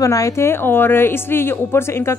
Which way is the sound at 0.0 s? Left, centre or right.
Left.